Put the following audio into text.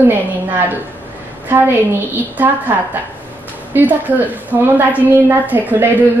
年になる。彼に言いたかった。龍太君、友達になってくれる？